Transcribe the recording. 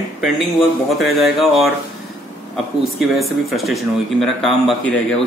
Pending work बहुत रह जाएगा और आपको उसकी वजह से भी फ्रस्ट्रेशन होगी कि मेरा काम बाकी रह गया।